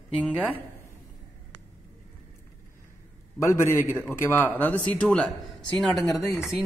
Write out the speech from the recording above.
இங்கே பல்ப் எரிய வைக்குது. ஓகேவா? அதாவது C2வில் C0ங்கிறது C.